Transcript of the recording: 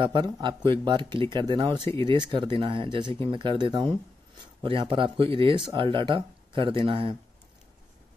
पर आपको एक बार क्लिक कर देना और इसे इरेज कर देना है, जैसे कि मैं कर देता हूँ। और यहाँ पर आपको erase all data कर देना है।